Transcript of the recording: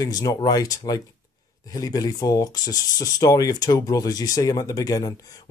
Things not right, like the Hillybilly Folks. It's a story of two brothers. You see them at the beginning.